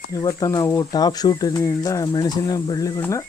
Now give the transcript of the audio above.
ಇವತ್ತು ನಾವು ಟಾಪ್ ಶೂಟಿನಿಂದ ಮೆಣಸಿನ ಬಳ್ಳಿಗಳನ್ನ.